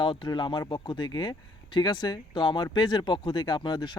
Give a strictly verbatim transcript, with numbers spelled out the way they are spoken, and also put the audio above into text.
দাওয়াত রইল আমার পক্ষ থেকে, ঠিক আছে? তো আমার পেজের পক্ষ থেকে আপনাদের।